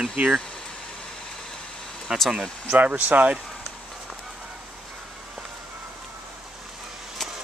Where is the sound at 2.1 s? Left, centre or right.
Centre.